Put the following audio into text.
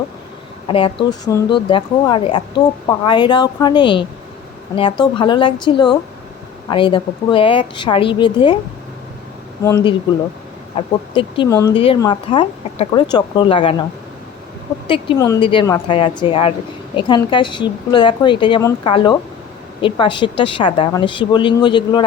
আর এত সুন্দর দেখো, আর এত পায়রা ওখানে, মানে এত ভালো লাগছিল। আর এই দেখো পুরো এক সারি বেঁধে মন্দিরগুলো, আর প্রত্যেকটি মন্দিরের মাথায় একটা করে চক্র লাগানো, প্রত্যেকটি মন্দিরের মাথায় আছে। আর এখানকার শিবগুলো দেখো, এটা যেমন কালো, এর পাশেরটা সাদা, মানে শিবলিঙ্গ যেগুলো।